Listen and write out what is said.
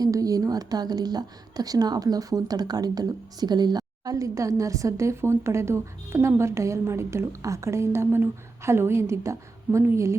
ಎಂದು ಏನೂ ಅರ್ಥ ಆಗಲಿಲ್ಲ. ತಕ್ಷಣ ಅವಳ ಫೋನ್ ತಡಕಾಡಿದ್ದಳು. ಸಿಗಲಿಲ್ಲ. ಅಲ್ಲಿದ್ದ ನರ್ಸದ್ದೇ ಫೋನ್ ಪಡೆದು ನಂಬರ್ ಡಯಲ್ ಮಾಡಿದ್ದಳು. ಆ ಕಡೆಯಿಂದ ಮನು ಹಲೋ ಎಂದಿದ್ದ. ಮನು ಎಲ್ಲಿ?